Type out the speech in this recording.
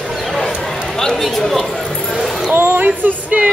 Pag Beach po. Oh, he's so scared.